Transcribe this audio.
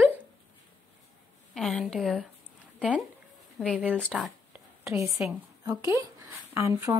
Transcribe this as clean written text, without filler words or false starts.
And then we will start tracing. Okay, and from